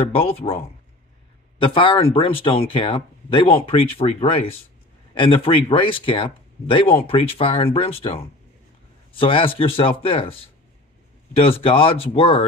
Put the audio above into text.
They're both wrong. The fire and brimstone camp, they won't preach free grace. And the free grace camp, they won't preach fire and brimstone. So ask yourself this. Does God's word